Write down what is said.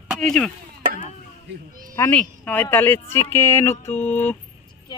ᱦᱤᱡᱩᱜ ᱢᱮ᱾ ᱛᱷᱟᱱᱤ, ᱱᱚᱜᱼᱚᱭ ᱛᱟᱞᱮ ᱪᱤᱠᱮᱱ ᱩᱛᱩ᱾